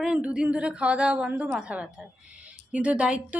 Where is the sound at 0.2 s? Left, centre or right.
Right.